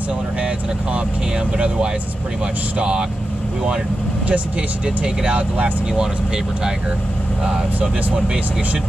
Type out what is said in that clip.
Cylinder heads and a comp cam, but otherwise it's pretty much stock. We wanted, just in case you did take it out, the last thing you want is a paper tiger. So this one basically should